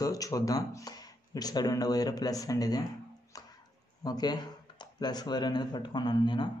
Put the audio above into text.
చూద్దాం. ఇటు సైడ్ ఉండే వైర్ ప్లస్ అండి ఇది. Okay, plus wire అనేది పట్టుకున్నాను నేను.